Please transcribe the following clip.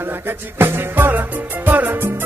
Kachi kachi pora pora.